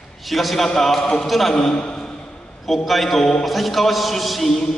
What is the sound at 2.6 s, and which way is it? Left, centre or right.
Music, centre.